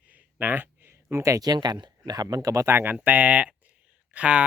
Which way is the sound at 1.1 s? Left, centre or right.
Right.